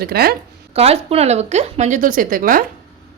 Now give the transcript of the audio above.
இருக்கிறேன். 1/4 ஸ்பூன் அளவுக்கு மஞ்சள்தூள் சேர்த்துக்கலாம்.